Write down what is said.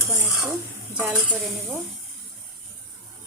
এখন একটু জাল করে নেব।